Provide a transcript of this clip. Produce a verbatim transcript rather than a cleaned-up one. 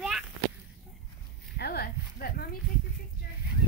Ella, let mommy take your picture.